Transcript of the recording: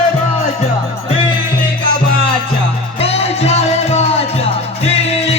बादशाह। दिल्ली का बादशाह। शाह बादशाह। दिल्ली।